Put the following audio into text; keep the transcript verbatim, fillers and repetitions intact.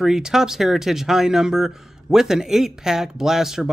Topps Heritage High Number with an eight pack blaster box.